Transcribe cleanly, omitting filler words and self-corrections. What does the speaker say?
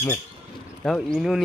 Mo. Da·o ino.